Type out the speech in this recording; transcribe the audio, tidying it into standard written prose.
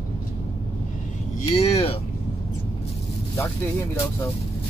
Yeah. You all can still hear me though, so.